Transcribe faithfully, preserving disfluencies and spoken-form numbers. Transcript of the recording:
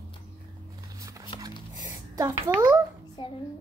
Stufful. Seven.